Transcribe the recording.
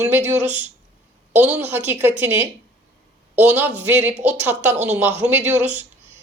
Zulmediyoruz. Onun hakikatini ona verip o tattan onu mahrum ediyoruz.